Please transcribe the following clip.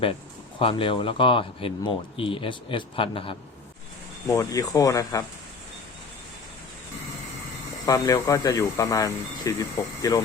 แบตความเร็วแล้วก็เห็นโหมด ESS Plus นะครับ โหมด Eco นะครับ ความเร็วก็จะอยู่ประมาณ 46 กิโล